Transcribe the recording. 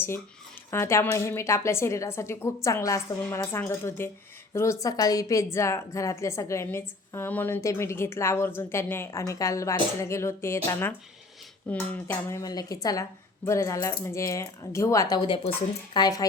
त्यामुळे हे मीठ आपल्या शरीरासाठी खूप चांगलं असतं म्हणून मला सांगत होते. रोज सकाळी पेत जा घरातल्या सगळ्यांनीच, म्हणून ते मीठ घेतलं आवर्जून त्यांनी. आम्ही काल बार्शीला गेलो होते येताना, त्यामुळे म्हणलं की चला बरं झालं, म्हणजे घेऊ आता उद्यापासून काय फायदा.